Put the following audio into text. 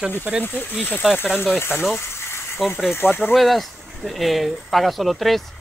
Diferente y yo estaba esperando esta, ¿no? Compre 4 ruedas, paga solo 3.